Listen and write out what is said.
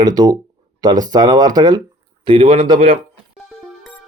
പങ്കെടുത്തു. തലസ്ഥാന വാർത്തകൾ, തിരുവനന്തപുരം.